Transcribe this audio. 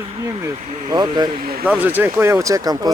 Z Niemiec. Okej. Dobrze, dziękuję, uciekam.